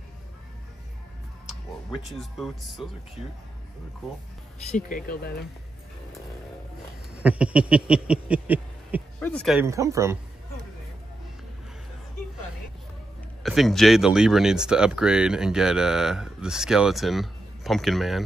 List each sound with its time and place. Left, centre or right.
2.0 s speech: centre
4.6 s speech: left
7.2 s a sound: centre
9.2 s speech: centre
13.4 s speech: centre